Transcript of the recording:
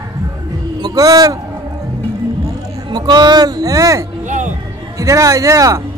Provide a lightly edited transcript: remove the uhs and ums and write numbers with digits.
मुकुल, मुकुल, ए इधर आ, इधर आ।